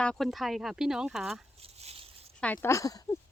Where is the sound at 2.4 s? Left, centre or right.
Centre.